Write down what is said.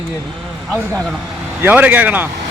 அவரு கேட்கணும். எவரை கேட்கணும்?